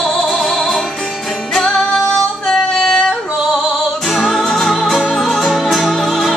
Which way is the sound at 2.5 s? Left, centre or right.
Centre.